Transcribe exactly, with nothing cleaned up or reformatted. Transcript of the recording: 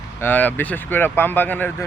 বিশেষ করে পাম বাগানের জন্য।